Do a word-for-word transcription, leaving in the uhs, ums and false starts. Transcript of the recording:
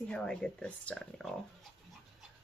See how I get this done, y'all.